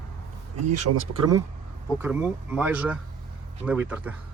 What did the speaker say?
І що у нас по керму? По керму майже не витерте.